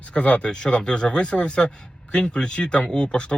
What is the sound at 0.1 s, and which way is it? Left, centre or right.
Speech, left.